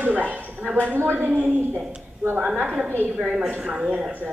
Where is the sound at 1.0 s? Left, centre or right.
Right.